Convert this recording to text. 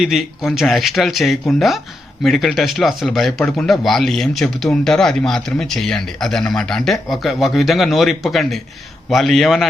ఇది కొంచెం ఎక్స్ట్రా చేయకుండా మెడికల్ టెస్ట్లో అసలు భయపడకుండా వాళ్ళు ఏం చెబుతూ ఉంటారో అది మాత్రమే చెయ్యండి, అదన్నమాట. అంటే ఒక విధంగా నోరు ఇప్పకండి, వాళ్ళు ఏమైనా.